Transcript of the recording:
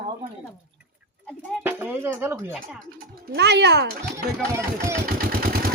এই যে গেল খুইয়া। না ইয়ার।